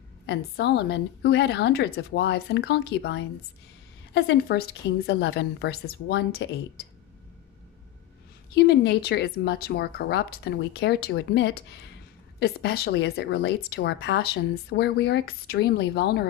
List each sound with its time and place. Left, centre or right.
0.3 s speech: left
8.5 s speech: left